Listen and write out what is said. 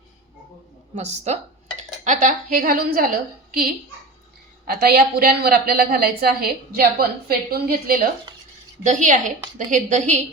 मस्त. आता हे घालून झालं की आता या पुऱ्यांवर आपल्याला घालायचं आहे जे आपण फेटून घेतलेलं दही आहे. तर हे दही.